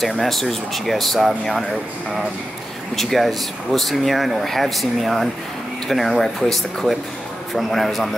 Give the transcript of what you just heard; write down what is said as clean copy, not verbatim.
Stairmasters, which you guys saw me on, or which you guys will see me on or have seen me on, depending on where I place the clip from when I was on